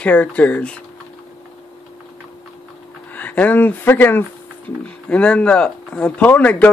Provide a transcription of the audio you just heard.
characters. And freaking, and then the opponent goes.